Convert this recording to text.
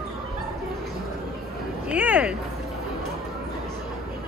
1.